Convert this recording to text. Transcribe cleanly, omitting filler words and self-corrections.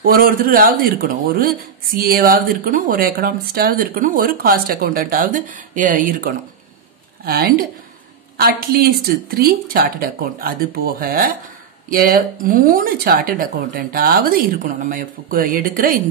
ஒரு ஒருத்தருக்காவது இருக்கணும். ஒரு சிஏவாவது இருக்கணும், ஒரு எக்கனாமிஸ்டாவது இருக்கணும், ஒரு காஸ்ட் அக்கௌண்டன்ட்டாவது இருக்கணும். And at least three chartered account. அது போக மூணு சார்ட்டர்ட் அக்கௌண்டன்ட்டாவது இருக்கணும் நம்ம எடுக்கிற இந்த.